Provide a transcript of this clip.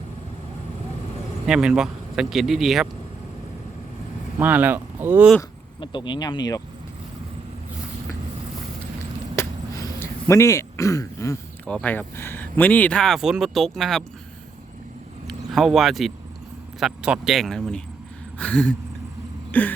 แนมเห็นบ่สังเกตดีๆครับ มาแล้ว เออ มันตกอย่างงามนี่หรอก มื้อนี้ ขออภัยครับ มื้อนี้ถ้าฝนบ่ตกนะครับ เฮาว่าสิ สัตว์สอดแจ้งนะมื้อนี้